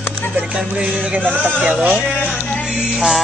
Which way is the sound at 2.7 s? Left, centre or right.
Centre.